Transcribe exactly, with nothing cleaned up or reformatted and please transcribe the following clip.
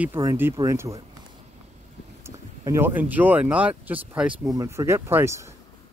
Deeper and deeper into it. And you'll enjoy not just price movement, forget price.